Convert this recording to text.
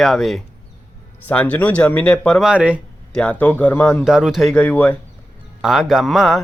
આવે. સાંજનું જમીને પરવારે ત્યાં તો ઘરમાં અંધારું થઈ ગયું હોય. આ ગામમાં.